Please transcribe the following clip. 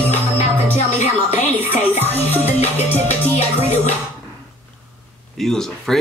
On the mouth and tell me how my panties taste. I'm used to the negativity, I greet it with. You was a